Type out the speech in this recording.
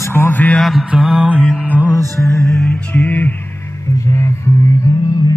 Desconfiado, tão inocente, eu já fui.